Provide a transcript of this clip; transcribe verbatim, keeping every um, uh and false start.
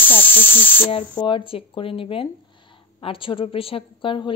চারটা শীষ দেওয়ার পর চেক করে নেবেন। আর ছোট প্রেশার কুকার হলে।